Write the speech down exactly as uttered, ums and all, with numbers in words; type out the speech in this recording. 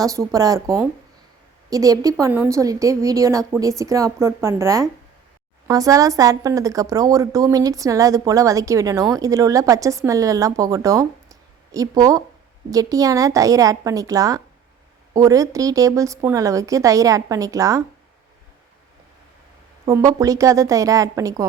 சூப்பராக இருக்கும். இது எப்படி பண்ணணும்னு சொல்லிட்டு வீடியோ நான் கூடிய சீக்கிரம் அப்லோட் பண்ணுறேன். மசாலாஸ் ஆட் பண்ணதுக்கப்புறம் ஒரு டூ மினிட்ஸ் நல்லா இது போல் வதக்கி விடணும். இதில் உள்ள பச்சை ஸ்மெல்லாம் போகட்டும். இப்போது கெட்டியான தயிர் ஆட் பண்ணிக்கலாம். ஒரு three table spoon அளவுக்கு தயிர் ஆட் பண்ணிக்கலாம். ரொம்ப புளிக்காத தயிராக ஆட் பண்ணிக்கோங்க.